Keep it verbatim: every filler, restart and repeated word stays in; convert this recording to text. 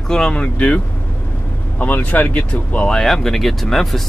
What I'm gonna do, I'm gonna try to get to, well, I am gonna get to Memphis.